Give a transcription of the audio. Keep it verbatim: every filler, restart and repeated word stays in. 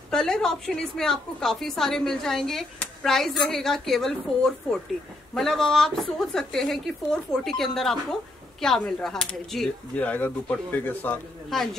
Colour option इसमें आपको काफी सारे मिल जाएंगे। प्राइस रहेगा केवल फोर फोर्टी। मतलब अब आप सोच सकते हैं कि फोर फोर्टी के अंदर आपको क्या मिल रहा है। जी ये, ये आएगा दुपट्टे के साथ। हाँ जी।